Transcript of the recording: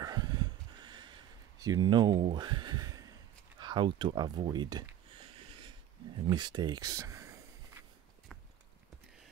You know how to avoid mistakes.